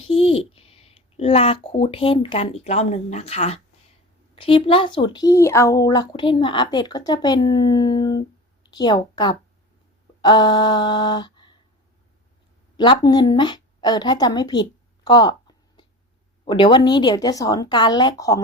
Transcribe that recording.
ที่ Rakuten กันอีกรอบหนึ่งนะคะ คลิปล่าสุดที่เอา Rakuten มาอัปเดตก็จะเป็น เกี่ยวกับ รับเงินไหมเออ ถ้าจำไม่ผิดก็ เดี๋ยววันนี้เดี๋ยวจะสอนการแลกของ